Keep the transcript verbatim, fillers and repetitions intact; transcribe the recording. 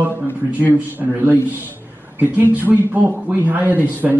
And produce and release. The gigs we book, we hire this venue.